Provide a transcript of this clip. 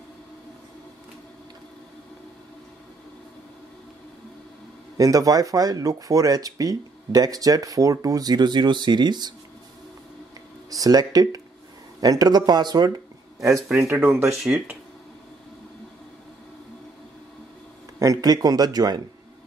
In the Wi-Fi, look for HP DeskJet 4200 series. Select it, enter the password as printed on the sheet and click on the join.